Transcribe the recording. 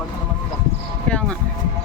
Kaya nga.